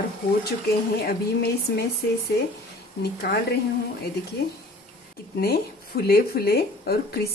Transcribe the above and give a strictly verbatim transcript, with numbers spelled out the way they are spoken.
हो चुके हैं। अभी मैं इसमें से इसे निकाल रही हूँ। ये देखिए कितने फुले फुले और क्रिस्पी।